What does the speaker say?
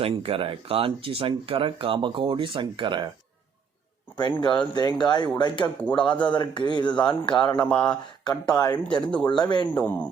சங்கர காஞ்சி சங்கர காமகோடி சங்கர. பெண்கள் தேங்காய் உடைக்க கூடாததற்கு இதுதான் காரணமா? கட்டாயம் தெரிந்து கொள்ள வேண்டும்.